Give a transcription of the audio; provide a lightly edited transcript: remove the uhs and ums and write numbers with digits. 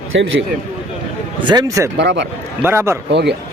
Same same. Same same. बराबर. बराबर. हो गया.